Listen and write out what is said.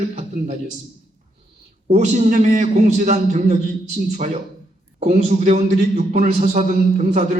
받던 날이었습니다. 50여 명의 공수여단 병력이 침투하여 공수부대원들이 육본을 사수하던 병사들을